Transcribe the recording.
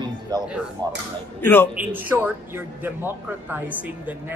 Developer model, right? You know, In short, you're democratizing the